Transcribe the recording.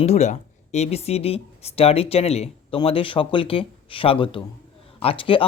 বন্ধুরা, ABCD study চ্যানেলে তোমাদের সকলকে স্বাগত। আজকে।